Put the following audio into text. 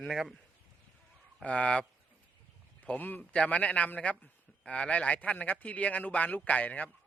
นะครับ ผมจะมาแนะนำนะครับ หลาย ๆ ท่านนะครับ ที่เลี้ยงอนุบาลลูกไก่นะครับ